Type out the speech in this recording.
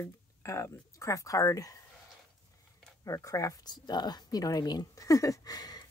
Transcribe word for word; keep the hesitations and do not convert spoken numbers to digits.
Um, craft card or craft, uh, you know what I mean.